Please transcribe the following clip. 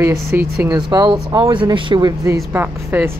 Rear seating as well. It's always an issue with these back facing